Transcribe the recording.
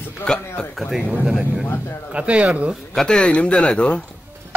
ಕತೆ ಇವ್ರದೇನ ಕೇಳಿ. ಕತೆ ಯಾರ್ದು? ಕತೆ ನಿಮ್ದೇನಾ ಇದು?